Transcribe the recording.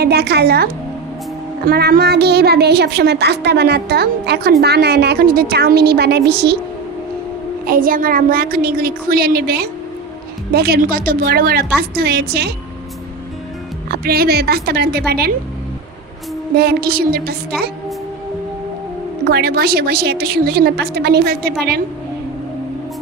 দেখালো। আমার আম্মু আগে এইভাবে সবসময় পাস্তা বানাতো, এখন বানায় না, এখন শুধু চাউমিনই বানায় বেশি। এই যে আমার আম্মু এখন এগুলি খুলে নেবে। দেখেন কত বড় বড় পাস্তা হয়েছে। আপনারা এইভাবে পাস্তা বানাতে পারেন। দেখেন কি সুন্দর পাস্তা, ঘরে বসে বসে এত সুন্দর সুন্দর পাস্তা বানিয়ে ফেলতে পারেন।